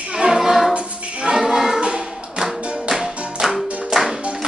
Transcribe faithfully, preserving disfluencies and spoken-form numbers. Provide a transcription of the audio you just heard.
Hello, hello.